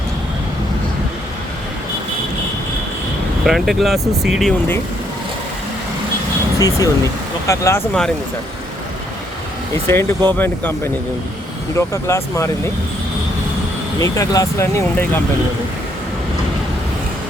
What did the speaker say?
Front glass CD ఉంది, CC ఉంది. ఒక్క గ్లాసు మారింది సార్. ఈ సెయింట్ గోబైన్ కంపెనీది ఉంది. ఇది ఒక్క గ్లాస్ మారింది, మిగతా గ్లాసులన్నీ ఉండే కంపెనీ ఉంది.